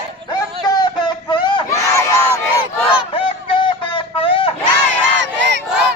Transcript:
ಬೇಕೇ ಬೇಕು, ಬೇಕೇ ಬೇಕು.